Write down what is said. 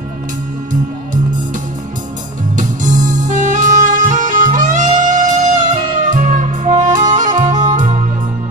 (no speech)